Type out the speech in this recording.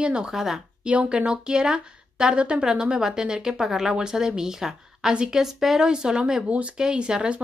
Enojada y aunque no quiera, tarde o temprano me va a tener que pagar la bolsa de mi hija. Así que espero y solo me busque y sea responsable.